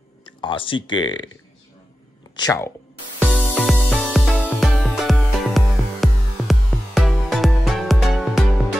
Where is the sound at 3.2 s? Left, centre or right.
Centre.